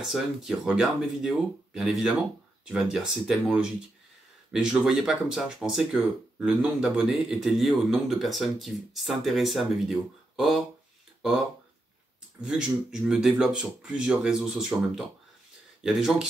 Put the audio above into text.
Personnes qui regardent mes vidéos, bien évidemment, tu vas te dire c'est tellement logique. Mais je le voyais pas comme ça. Je pensais que le nombre d'abonnés était lié au nombre de personnes qui s'intéressaient à mes vidéos. Or, vu que je me développe sur plusieurs réseaux sociaux en même temps, il y a des gens qui